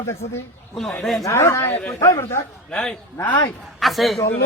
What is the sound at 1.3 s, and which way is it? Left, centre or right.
Speech, left.